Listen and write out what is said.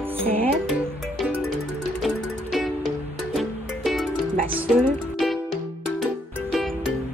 셋, 맛술.